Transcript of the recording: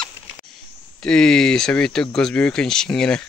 Te sabi etu gooseberry khan shingi na.